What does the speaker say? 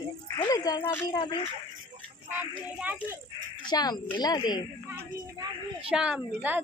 बोलो जय राधे राधे। राधे राधे। श्याम मिला दे। राधे राधे। श्याम मिला।